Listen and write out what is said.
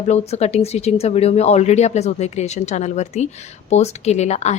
ब्लाऊजचं cutting स्टिचिंगचा video मी already आपल्या Jondhale creation चॅनलवरती post केलेला आहे.